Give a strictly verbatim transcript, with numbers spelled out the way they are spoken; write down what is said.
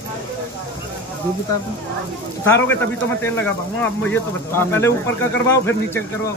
उतारोगे तभी तो मैं तेल लगा पाऊंगा। आप मुझे तो बताओ, पहले ऊपर का करवाओ फिर नीचे का करवाओ।